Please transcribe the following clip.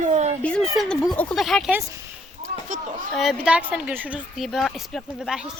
Bizim sınıfta bu okuldaki herkes futbol. Bir dahaki sene görüşürüz diye bana espri yaptı ve ben hiç.